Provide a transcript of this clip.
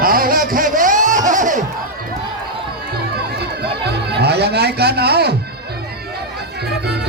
เอาละแข่งเอ้ย เอายังไงกันเอา